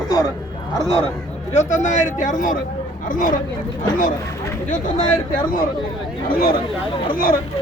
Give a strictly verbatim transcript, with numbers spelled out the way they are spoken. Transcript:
അറുന്നൂറ്, അറുന്നൂറ്, ഇരുപത്തൊന്നായിരത്തി അറുന്നൂറ്, അറുന്നൂറ്, അറുന്നൂറ്, ഇരുപത്തൊന്നായിരത്തി അറുന്നൂറ്, അറുന്നൂറ്, അറുന്നൂറ്.